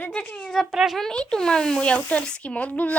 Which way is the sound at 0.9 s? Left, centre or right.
Centre.